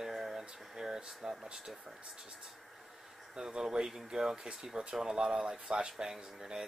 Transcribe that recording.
There, enter here. It's not much difference. Just another little way you can go in case people are throwing a lot of like flashbangs and grenades.